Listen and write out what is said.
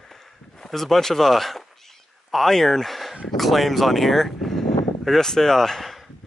There's a bunch of iron claims on here. I guess they